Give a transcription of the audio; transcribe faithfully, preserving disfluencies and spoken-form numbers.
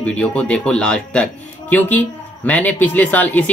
Video को देखो last तक, क्योंकि मैंने पिछले साल इसी।